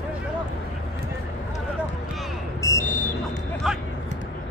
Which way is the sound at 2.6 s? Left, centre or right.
Centre.